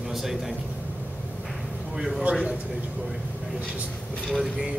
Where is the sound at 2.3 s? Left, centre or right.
Right.